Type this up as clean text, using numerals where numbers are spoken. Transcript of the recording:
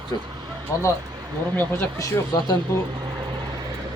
Valla yorum yapacak bir şey yok. Zaten bu.